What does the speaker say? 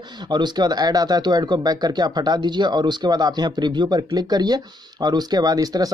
और उसके बाद ऐड आता है तो ऐड को बैक करके आप हटा दीजिए और उसके बाद आप यहाँ प्रीव्यू पर क्लिक करिए और उसके बाद इस तरह से।